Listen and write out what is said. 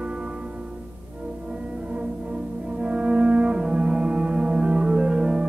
(no speech)